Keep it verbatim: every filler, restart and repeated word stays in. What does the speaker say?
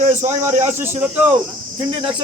స్వామివారి ఆశీస్సులతో తిండి నక్షత్ర.